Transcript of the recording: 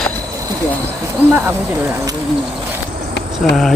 그죠? 엄마 아버지를 알고 있네. 자,